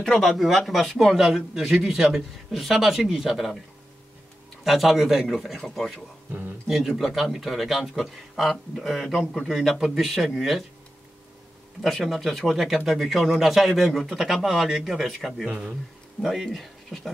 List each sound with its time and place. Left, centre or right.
0.0 s speech: centre
4.6 s speech: centre
7.0 s speech: centre
11.8 s speech: centre
15.4 s speech: centre
16.2 s speech: centre